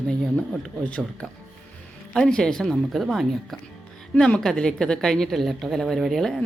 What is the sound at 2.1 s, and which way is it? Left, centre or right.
Speech, centre.